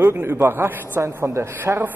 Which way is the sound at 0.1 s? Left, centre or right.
Right.